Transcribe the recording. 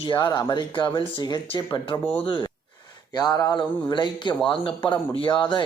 அமெரிக்காவில் சிகிச்சை பெற்றபோது யாராலும் விலைக்கு வாங்கப்பட முடியாத.